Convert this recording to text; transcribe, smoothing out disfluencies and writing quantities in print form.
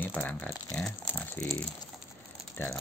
Ini perangkatnya masih dalam.